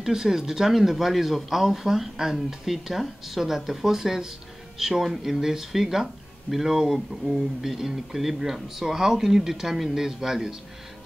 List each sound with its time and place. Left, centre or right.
0.0 s speech: centre